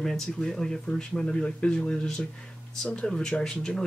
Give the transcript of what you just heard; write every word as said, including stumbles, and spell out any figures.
Romantically, like at first, you might not be like physically, there's just like some type of attraction. Generally.